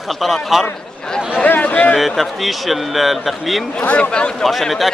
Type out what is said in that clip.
طلعت حرب لتفتيش الداخلين وعشان نتأكد.